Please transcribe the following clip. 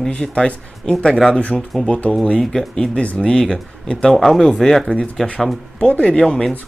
Digitais integrado junto com o botão liga e desliga. Então, ao meu ver, acredito que a Xiaomi poderia ao menos